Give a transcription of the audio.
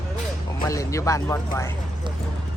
ผมมาเล่นอยู่บ้านบอดบอย